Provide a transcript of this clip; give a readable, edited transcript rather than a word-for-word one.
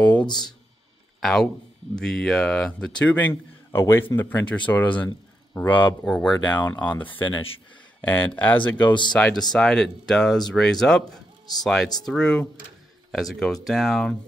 Folds out the tubing away from the printer so it doesn't rub or wear down on the finish. And as it goes side to side, it does raise up, slides through. As it goes down,